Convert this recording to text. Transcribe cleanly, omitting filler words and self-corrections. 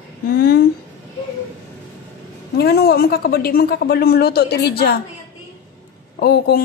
Yung ano, wa man kakabalo, di man kakabalo muluto, Tilidya. Oh, kung.